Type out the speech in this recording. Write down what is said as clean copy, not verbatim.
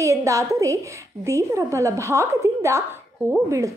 ಎಂದಾದರೆ ದೇವರ ಬಲಭಾಗದಿಂದ ಹೂವು ಬೀಳುತ್ತದೆ.